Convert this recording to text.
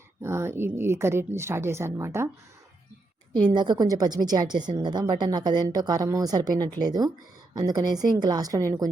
ఈ curry start చేశాను అనమాట. నేను ఇందాక కొంచెం పచ్చిమిర్చి యాడ్ చేశాను కదా, బట్ నాకు అదేంటో కారము సరిపోయినట్లేదు. అందుకనేసి ఇంకా లాస్ట్లో నేను కొంచెం.